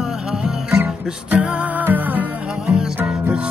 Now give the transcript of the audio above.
The stars, the